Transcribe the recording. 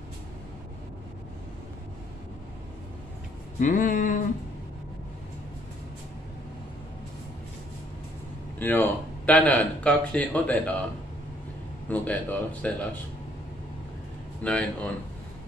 Joo, tänään kaksi otetaan, lukee tuolla selässä. Näin on.